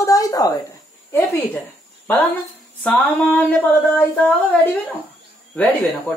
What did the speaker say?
ඵලදායීතාවයට. ඒ Peter බලන්න, සාමාන්‍ය ඵලදායීතාව වැඩි වෙනවා. වැඩි වෙනකොට.